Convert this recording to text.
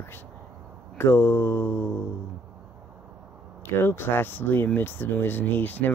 Go. Go placidly amidst the noise and haste. Never.